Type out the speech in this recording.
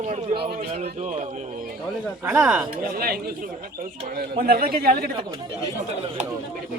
ಅಣ್ಣ, ಒಂದು ಅರ್ಧ ಕೆಜಿ ಆಲೂಗಡ್ಡೆ ತಗೊಬನ್ನಿ.